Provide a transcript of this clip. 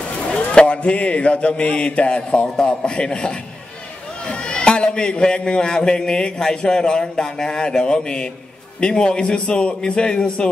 ก่อนที่เราจะมีแจกของต่อไปนะ เรามีอีกเพลงหนึ่งมาเพลงนี้ใครช่วยร้องดังๆนะฮะเดี๋ยวก็มีหมวกอิซูซูมีเสื้ออิซูซู